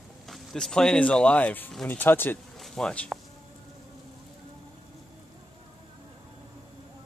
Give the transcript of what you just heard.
This plant is alive. When you touch it, watch.